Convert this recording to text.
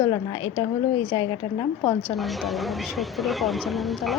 না, এটা হলো এই জায়গাটার নাম পঞ্চাননতলা, মানে সোদপুরের পঞ্চাননতলা।